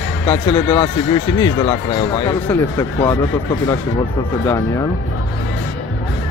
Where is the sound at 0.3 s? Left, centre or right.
Centre.